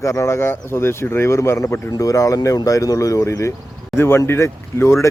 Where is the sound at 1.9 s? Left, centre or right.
Left.